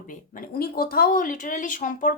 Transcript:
মানে উনি কোথাও লিটারালি সম্পর্ক।